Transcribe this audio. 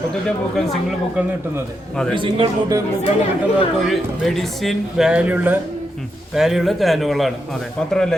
മൊത്തത്തെ പൂക്കൾ സിംഗിൾ പൂക്കളിൽ കിട്ടുന്നത്. ഈ സിംഗിൾ പൂക്കളിൽ കിട്ടുന്നതൊക്കെ ഒരു മെഡിസിൻ വാല്യുള്ള തേനുകളാണ്. മാത്രമല്ല.